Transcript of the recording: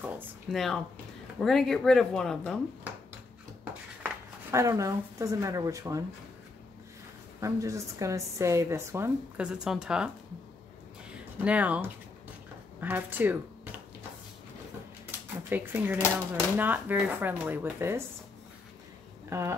Now, we're going to get rid of one of them. I don't know. Doesn't matter which one. I'm just going to say this one because it's on top. Now, I have two. My fake fingernails are not very friendly with this.